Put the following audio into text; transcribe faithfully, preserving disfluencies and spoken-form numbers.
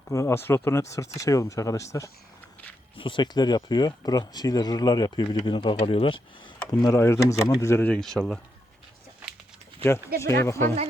Bu astrolopların hep sırtı şey olmuş arkadaşlar. Susekler yapıyor. Bura şeyler, rırlar yapıyor, birbirini kakalıyorlar. Bunları ayırdığımız zaman düzelecek inşallah. Gel şeye bakalım.